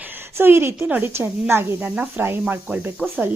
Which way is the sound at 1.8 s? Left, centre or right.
Right.